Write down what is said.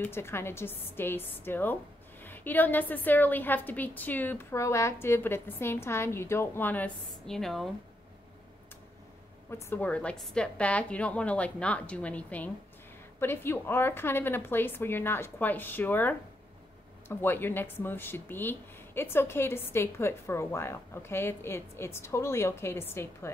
To kind of just stay still. You don't necessarily have to be too proactive, but at the same time, you don't want to, you know, what's the word? Like step back. You don't want to like not do anything. But if you are kind of in a place where you're not quite sure of what your next move should be, it's okay to stay put for a while, okay? It's totally okay to stay put.